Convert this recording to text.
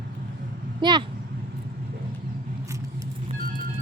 เนี่ย